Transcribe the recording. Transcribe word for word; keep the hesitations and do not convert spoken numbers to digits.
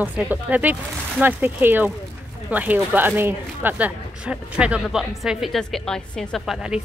Also got the big, nice big heel, not heel, but I mean like the tre tread on the bottom, so if it does get icy and stuff like that, at least.